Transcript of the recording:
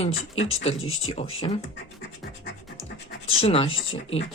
I 48, 13 i